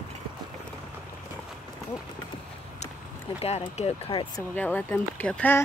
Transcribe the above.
Oh, I've got a goat cart, so we're gonna let them go past.